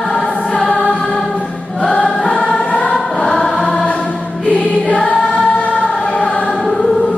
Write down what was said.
Pengharapan di dalammu.